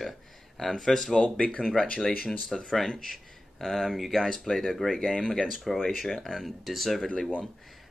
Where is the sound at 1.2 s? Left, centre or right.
Left.